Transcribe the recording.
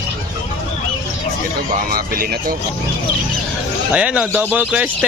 Ito, baka mabili na to. Ayan o, double crested.